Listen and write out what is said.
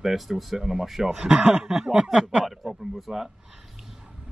They're still sitting on my shelf. Once have I had a problem with that.